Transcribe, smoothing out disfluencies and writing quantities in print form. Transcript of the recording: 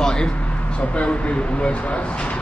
So bear with me with the words, guys.